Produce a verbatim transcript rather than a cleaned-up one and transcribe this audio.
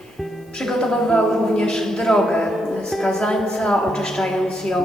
Przygotowywał również drogę skazańca, oczyszczając ją.